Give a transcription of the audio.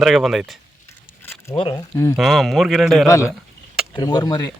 ಅದ್ರಾಗೆ ಬಂದೈತಿ. ಮೂರು. ಹ್ಞೂ, ಮೂರು ಗಿರಂಡೆ ಇರೋದು. ಮೂರು ಮರಿ.